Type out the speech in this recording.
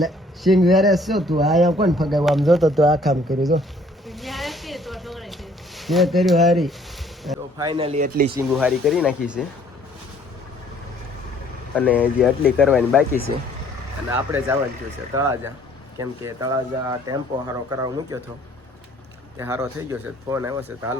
સિંગ વેરે શું તું આયા કોણ ફગાવ્યું? આમ જોતો તો આ કામ કર્યું જો. મેં કર્યું હારી. તો ફાઇનલી એટલી શીંગું હારી કરી નાખી છે અને હજી એટલી કરવાની બાકી છે. અને આપણે જવાનું થયું છે તળાજા, કેમ કે તળાજા ટેમ્પો હારો કરાવવા મૂક્યો હતો, તે હારો થઈ ગયો છે. ફોન આવ્યો છે તો હાલો.